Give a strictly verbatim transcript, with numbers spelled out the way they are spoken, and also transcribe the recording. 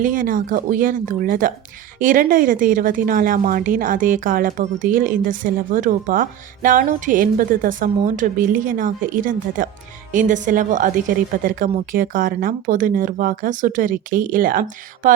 பில்லியனாக உயர்ந்துள்ளது. இரண்டாயிரத்தி இருபத்தி நாலாம் ஆண்டின் அதே காலப்பகுதியில் இந்த செலவு ரூபா நானூற்றி எண்பது தசம் மூன்று பில்லியனாக இருந்தது. இந்த செலவு அதிகரிப்பதற்கு முக்கிய காரணம் பொது நிர்வாக சுற்றறிக்கை இல.